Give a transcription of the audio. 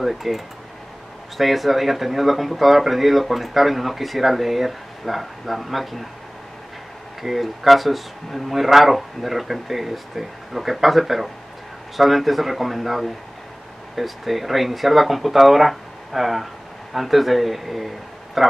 De que ustedes hayan tenido la computadora prendida y lo conectaron y no quisiera leer la máquina, que el caso es muy raro de repente lo que pase, pero usualmente es recomendable reiniciar la computadora antes de trabajar.